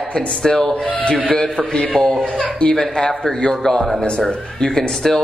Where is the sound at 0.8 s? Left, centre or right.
Left.